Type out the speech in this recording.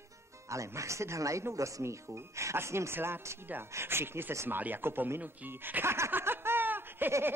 Ale Mach se dal najednou do smíchu a s ním celá třída. Všichni se smáli jako po minutí.